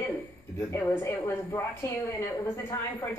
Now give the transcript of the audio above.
It didn't. It was brought to you, and it was the time for.